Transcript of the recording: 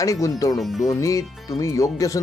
आणि गुंतवणूक दोन्ही तुम्ही योग्य.